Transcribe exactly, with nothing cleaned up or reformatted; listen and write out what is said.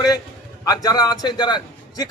আর যারা আছেন, যারা যে।